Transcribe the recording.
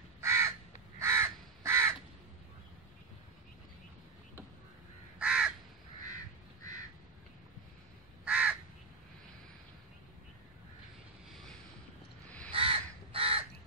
(no speech)